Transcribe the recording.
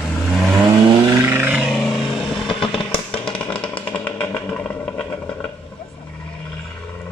(no speech)